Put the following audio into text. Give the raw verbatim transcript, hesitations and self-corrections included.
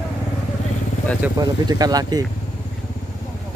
Saya coba lebih dekat lagi.